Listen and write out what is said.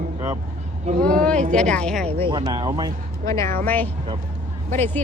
ครับ โอ้ย เสียดายให้เว้ย ว่าหนาเอาไหม ว่าหนาวไหม ครับ บ่ได้ซื้อ